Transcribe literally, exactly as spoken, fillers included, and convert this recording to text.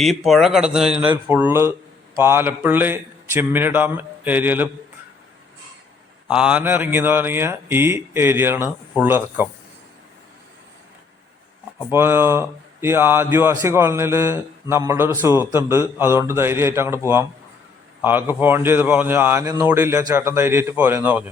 ഈ പുഴ കടന്നു കഴിഞ്ഞാൽ ഫുള്ള് പാലപ്പള്ളി ചിമ്മിനി ഡാം ഏരിയയിൽ ആന ഇറങ്ങിയെന്ന് പറഞ്ഞാൽ ഈ ഏരിയയിലാണ് ഫുള്ള് ഇറക്കം. അപ്പോൾ ഈ ആദിവാസി കോളനിയിൽ നമ്മളുടെ ഒരു സുഹൃത്തുണ്ട്, അതുകൊണ്ട് ധൈര്യമായിട്ട് അങ്ങോട്ട് പോകാം. ആൾക്ക് ഫോൺ ചെയ്ത് പറഞ്ഞു, ആനയൊന്നും ഇവിടെ ഇല്ല ചേട്ടൻ, ധൈര്യമായിട്ട് പോരെന്ന് പറഞ്ഞു.